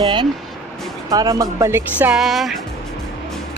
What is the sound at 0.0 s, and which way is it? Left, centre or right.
Speech, centre.